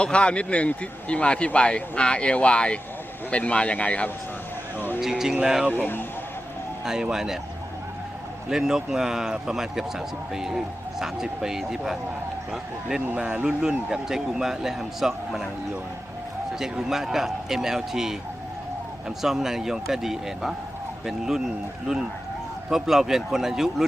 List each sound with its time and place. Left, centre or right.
0.0 s a man's voice: centre
4.9 s a man's voice: centre
6.8 s a man's voice: centre
8.4 s a man's voice: centre
13.1 s a man's voice: centre
16.6 s a man's voice: centre